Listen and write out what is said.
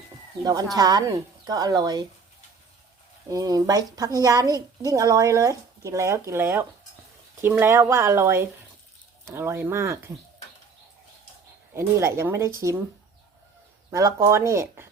ดอกอัญชันก็อร่อย ใบผักยานี่ยิ่งอร่อยเลย กินแล้วกินแล้ว ชิมแล้วว่าอร่อย อร่อยมาก อันนี้แหละยังไม่ได้ชิม มะละกอนี่